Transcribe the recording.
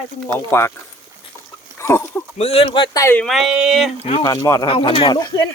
ของฝาก มื้ออื่นค่อยไต่ไหม มีพันมอดนะครับ พันมอด ลุกขึ้น